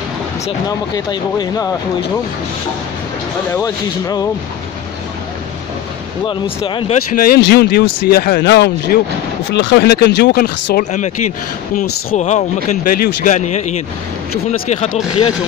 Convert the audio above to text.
مساكنه هما كيطيبوا غير هنا حوايجهم، العواد كيجمعوهم، الله المستعان. باش حنايا نجيو نديرو السياحة هنا ونجيو، وفي الآخر حنا كنجيو كنخسروا الأماكن ونوسخوها وما كنباليوش كاع نهائيا. شوفوا الناس كيخاطروا بحياتهم.